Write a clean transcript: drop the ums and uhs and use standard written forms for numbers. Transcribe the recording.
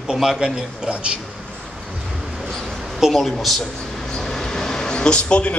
Pomaganje braći. Pomolimo se. Gospodine